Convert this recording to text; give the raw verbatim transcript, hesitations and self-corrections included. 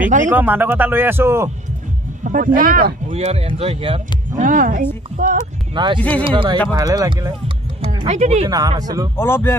পিকনিকৰ মাদকতা লৈ আছো। We are enjoy here. নাই, আহি ভালে লাগিলে, বহুত দিন অহা নাছিলো। অলপ।